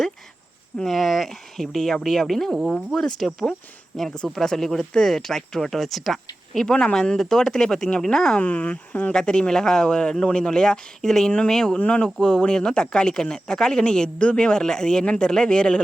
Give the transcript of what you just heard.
இப்படி அப்படி அப்படின்னு ஒவ்வொரு ஸ்டெப்பும் எனக்கு சூப்பராக சொல்லி கொடுத்து டிராக்டர் ஓட்ட வச்சுட்டான். இப்போது நம்ம இந்த தோட்டத்திலே பார்த்திங்க அப்படின்னா கத்திரி மிளகாய் ரெண்டு ஊனியிருந்தோம் இல்லையா? இதில் இன்னொன்று ஊனியிருந்தோம் தக்காளி கன்று. தக்காளி கன்று எதுவுமே வரல. அது என்னன்னு தெரில, வேரல்கள்.